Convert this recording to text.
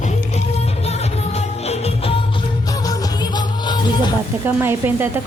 ఇక బతుకమ్మ అయిపోయిన తర్వాత.